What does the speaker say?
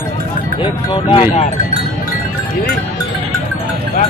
110,000۔